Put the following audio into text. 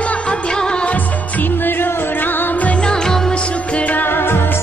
अभ्यास, सिमरो राम नाम सुख रास।